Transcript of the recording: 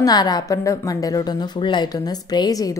ഒന്ന് ആ റാപ്പറിന്റെ മണ്ടയിലോട്ടൊന്ന് ഫുള്ളായിട്ടൊന്ന് സ്പ്രേ ചെയ്ത്.